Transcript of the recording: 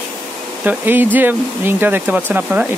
তো এই যে রিংটা দেখতে পাচ্ছেন আপনারা,